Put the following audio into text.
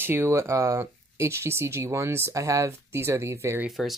Two HTC G1s I have. These are the very first.